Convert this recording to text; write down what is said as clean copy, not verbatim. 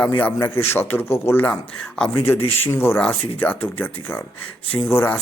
আমি আপনাকে সতর্ক করলাম, আপনি যদি সিংহ রাশির জাতক জাতিকা হন, সিংহ রাশি।